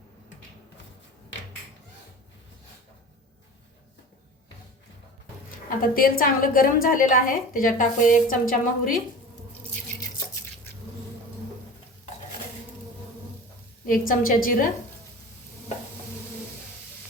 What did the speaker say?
आता तेल चांगलं गरम झालेलं आहे, त्याच्यात टाकूया 1 चमचा मोहरी, 1 चमचा जिरं.